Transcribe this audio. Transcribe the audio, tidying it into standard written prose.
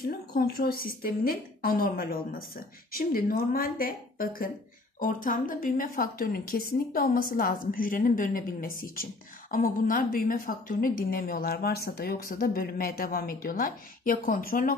Kontrol sisteminin anormal olması. Şimdi normalde bakın ortamda büyüme faktörünün kesinlikle olması lazım hücrenin bölünebilmesi için. Ama bunlar büyüme faktörünü dinlemiyorlar. Varsa da yoksa da bölünmeye devam ediyorlar. Ya kontrol